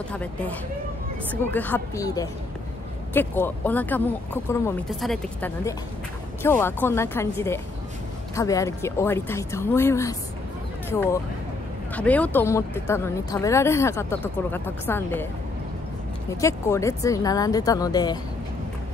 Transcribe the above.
食べてすごくハッピーで、結構お腹も心も満たされてきたので、今日はこんな感じで食べ歩き終わりたいと思います。今日食べようと思ってたのに食べられなかったところがたくさんで、結構列に並んでたので。